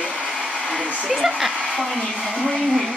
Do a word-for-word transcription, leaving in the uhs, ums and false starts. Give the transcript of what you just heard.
Who's that? Finally, three weeks.